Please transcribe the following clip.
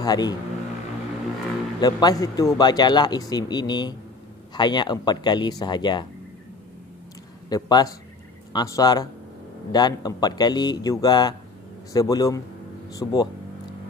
Hari. Lepas itu bacalah isim ini hanya 4 kali sahaja. Lepas asar dan 4 kali juga sebelum subuh.